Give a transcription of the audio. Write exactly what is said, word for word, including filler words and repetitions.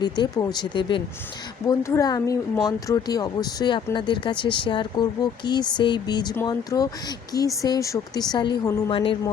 পৌঁছে দেবেন। বন্ধুরা, আমি মন্ত্রটি অবশ্যই আপনাদের কাছে শেয়ার করব, কি সেই বীজ মন্ত্র, কি সেই শক্তিশালী হনুমানের।